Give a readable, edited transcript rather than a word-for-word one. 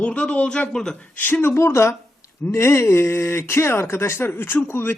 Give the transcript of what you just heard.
Burada da olacak burada. Şimdi burada ne K arkadaşlar 3'ün kuvveti.